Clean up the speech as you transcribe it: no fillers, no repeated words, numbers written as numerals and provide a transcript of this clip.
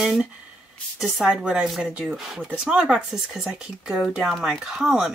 Decide what I'm going to do with the smaller boxes, because I could go down my column.